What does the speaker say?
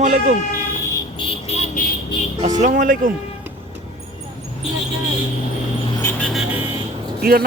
আলাইকুম। আসসালামু আলাইকুম। কি?